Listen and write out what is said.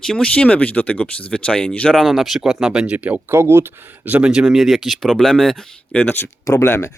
Musimy być do tego przyzwyczajeni, że rano na przykład nam będzie piał kogut, że będziemy mieli jakieś problemy, znaczy problemy.